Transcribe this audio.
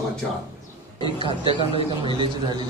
समाचार। एक हत्याकांड एका महिलेची झालेली.